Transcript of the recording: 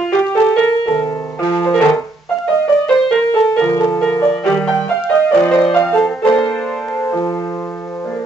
(no speech)